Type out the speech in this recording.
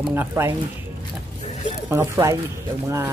Mga French, mga French, mga.